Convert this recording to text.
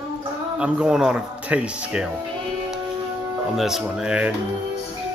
I'm going on a taste scale on this one, and